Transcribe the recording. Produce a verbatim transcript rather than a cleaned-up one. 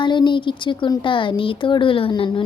నీకిచ్చుకుంటా నీ తోడులో నన్ను.